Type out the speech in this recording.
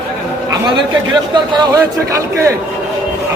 আমাদেরকে গ্রেপ্তার করা হয়েছে কালকে।